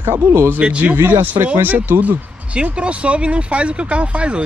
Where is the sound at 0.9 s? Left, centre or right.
Right.